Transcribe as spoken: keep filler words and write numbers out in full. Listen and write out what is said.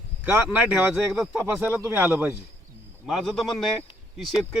का नाही ठेवायचं? एकदा तपासायला तुम्ही आलं पाहिजे. माझं तर म्हणणं आहे की शेतकरी.